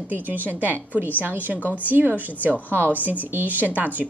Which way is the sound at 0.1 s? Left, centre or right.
Right.